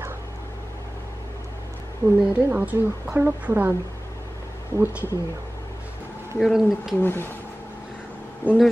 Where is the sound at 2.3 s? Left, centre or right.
Right.